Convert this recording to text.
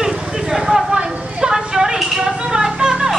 你是我我们小李小输来驾到。